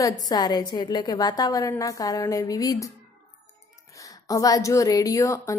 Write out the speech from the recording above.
જ સારે છે. એટલે કે વાતાવરણના કારણે વિવિધ અવાજો રેડિયો.